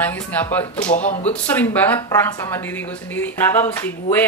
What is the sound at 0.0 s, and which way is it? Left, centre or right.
Speech, centre.